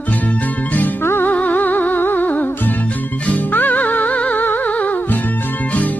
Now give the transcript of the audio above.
ఆ.